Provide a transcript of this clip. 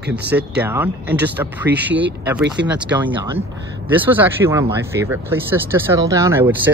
Can sit down and just appreciate everything that's going on. This was actually one of my favorite places to settle down. I would sit